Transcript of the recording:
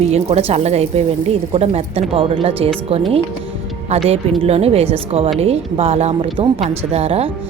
బియ్యం కూడా చల్లగా అయిపోయాయండి. ఇది కూడా మెత్తని పౌడర్లా చేసుకొని అదే పిండిలోనే వేసేసుకోవాలి. బాలామృతం, పంచదార.